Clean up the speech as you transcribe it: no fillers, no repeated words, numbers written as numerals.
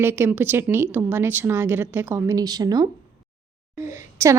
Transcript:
ಕೆಂಪು ಚಟ್ನಿ ತುಂಬಾ ಚೆನ್ನಾಗಿರುತ್ತೆ ಕಾಂಬಿನೇಷನು.